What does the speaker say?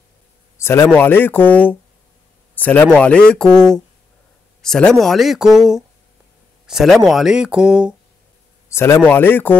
سلام عليكم، سلام عليكم، سلام عليكم، سلام عليكم، سلام عليكم.